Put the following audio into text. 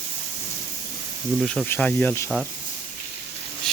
এগুলো সব শাহিওয়াল সার।